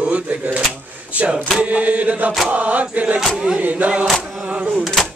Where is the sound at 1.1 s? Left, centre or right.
Right.